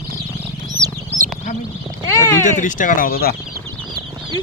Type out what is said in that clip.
দুইটা 30 টাকা নাও দাদা।